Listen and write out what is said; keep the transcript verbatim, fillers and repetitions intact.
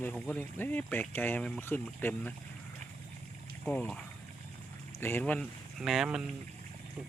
เลยผมก็เลยเอ๊ะแปลกใจทำไมมันขึ้นมาเต็มนะ ก็ แต่เห็นว่าน้ำมัน